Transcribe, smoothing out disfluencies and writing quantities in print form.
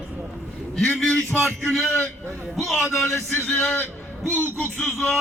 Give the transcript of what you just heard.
23 Mart günü bu adaletsizliğe, bu hukuksuzluğa.